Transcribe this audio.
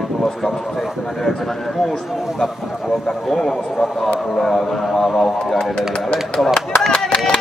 Tulos 27.96, mutta tuolta kolmostakaa tulee aivan omaa vauhtia Evelina Lehtola.